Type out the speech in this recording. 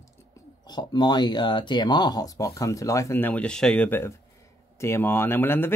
My DMR hotspot come to life, and then we'll just show you a bit of DMR, and then we'll end the video.